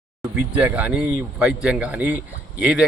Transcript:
విద్య కానీ, వైద్యం కానీ ఏదైనా.